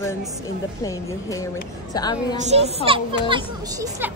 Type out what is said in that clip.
In the plane, you hear it. So Ariana, she slept.